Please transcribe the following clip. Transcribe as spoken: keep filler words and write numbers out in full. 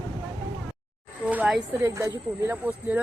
तो गाईस, तर एकदाची खोलीला पोचलेलो.